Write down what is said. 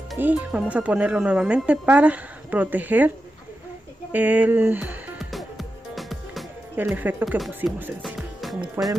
Y vamos a ponerlo nuevamente para proteger el efecto que pusimos encima. Como pueden